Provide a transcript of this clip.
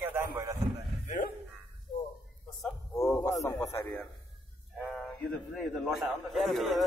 दामी भइरहेछ नि त। मेरो? हो कसम पछाडि यार। यो त पुरै यो त लटा हो नि त।